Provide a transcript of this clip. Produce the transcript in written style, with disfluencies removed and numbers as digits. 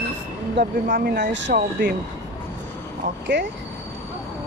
Da bi mami naišao bim. Ok.